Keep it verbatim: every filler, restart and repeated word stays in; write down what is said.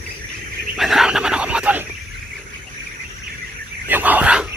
May nararamdaman ako, mga tol. Yung aura.